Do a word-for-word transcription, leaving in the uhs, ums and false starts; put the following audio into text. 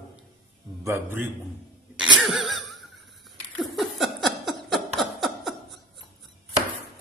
Babrigu.